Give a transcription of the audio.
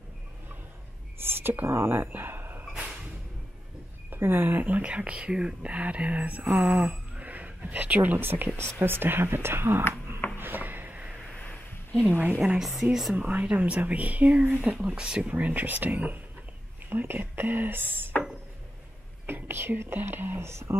Sticker on it. 3.99. Look how cute that is. Oh, the picture looks like it's supposed to have a top. Anyway, and I see some items over here that look super interesting. Look at this. Look how cute that is.